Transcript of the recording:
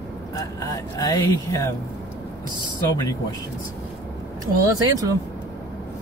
I have so many questions. Well, let's answer them.